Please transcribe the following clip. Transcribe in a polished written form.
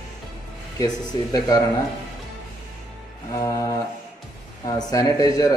Cases ಇದ್ದ ಕಾರಣ sanitiser.